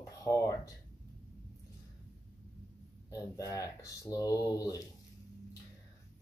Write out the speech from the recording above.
Apart and back slowly.